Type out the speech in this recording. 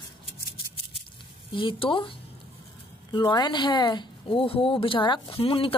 ये तो लॉयन है। ओहो बेचारा खून निकल।